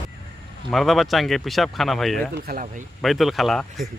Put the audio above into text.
मर्दा बच्चा के पेशाब खाना भाई है। बैतुल खला भाई। बैतुल खला।